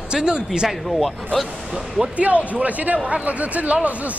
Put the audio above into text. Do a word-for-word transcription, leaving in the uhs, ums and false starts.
真正比赛的时候，我呃我掉球了，现在我还老这这老老实。